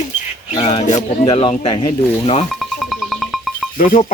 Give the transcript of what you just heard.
เดี๋ยวผมจะลองแต่งให้ดูเนาะ โดยทั่วไป